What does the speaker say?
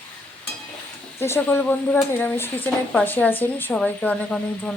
যে সকল বন্ধুরা নিরামিষ কিচেনের পাশে আছেন সবাইকে অনেক অনেক ধন্যবাদ।